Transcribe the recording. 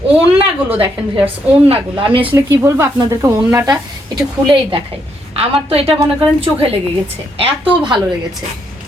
ওড়নাগুলো দেখেন ভিউয়ার্স, ওড়নাগুলো আমি আসলে কি বলবো আপনাদেরকে, ওড়নাটা একটু খুলেই দেখাই। আমার তো এটা মনে করেন চোখে লেগে গেছে, এত ভালো লেগেছে।